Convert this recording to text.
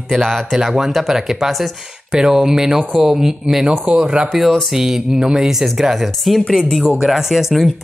Te la aguanta para que pases, pero me enojo rápido si no me dices gracias. Siempre digo gracias, no importa.